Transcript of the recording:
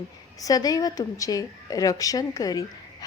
सदैव तुमचे रक्षण करील.